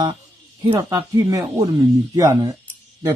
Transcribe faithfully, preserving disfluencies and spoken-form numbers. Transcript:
ที่เราตัดที่แม่อ้วนมีมีเจ้าเนี่ย